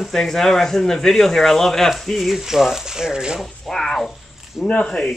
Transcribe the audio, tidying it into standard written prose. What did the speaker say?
Things I said in the video here, I love FDs, but there we go. Wow, nice.